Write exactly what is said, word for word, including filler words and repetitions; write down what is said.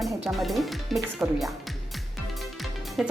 ह्याच्यामध्ये मिक्स करूया.